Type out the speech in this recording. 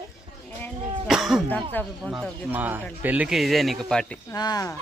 మా పెళ్ళికి ఇదే నీకు పార్టీ.